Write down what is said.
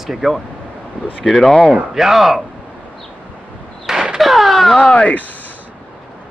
Get going. Let's get it on. Yo! Nice!